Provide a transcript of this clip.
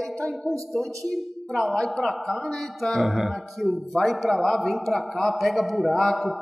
Ele tá em constante para lá e para cá, né? Tá naquilo, vai para lá, vem para cá, pega buraco.